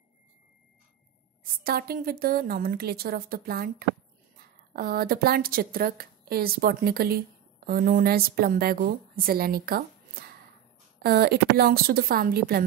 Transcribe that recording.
Starting with the nomenclature of the plant Chitrak is botanically known as Plumbago zelanica. It belongs to the family